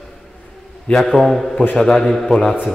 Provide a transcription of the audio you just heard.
jaką posiadali Polacy.